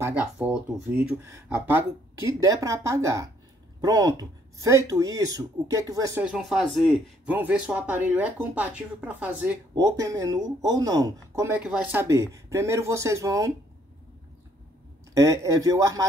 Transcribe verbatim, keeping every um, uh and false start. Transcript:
Apaga a foto, o vídeo, apaga o que der para apagar. Pronto. Feito isso, o que é que vocês vão fazer? Vão ver se o aparelho é compatível para fazer Open Menu ou não. Como é que vai saber? Primeiro vocês vão é, é ver o armazenamento.